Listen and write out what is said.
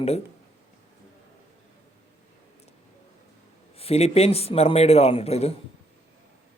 Philippines മെർമെയ്ഡുകളാണ് കേട്ടോ ഇത്.